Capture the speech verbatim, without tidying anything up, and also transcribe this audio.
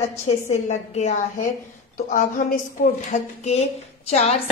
अच्छे से लग गया है। तो अब हम इसको ढक के चार।